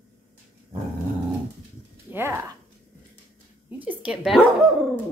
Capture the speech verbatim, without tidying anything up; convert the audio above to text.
Yeah. You just get better.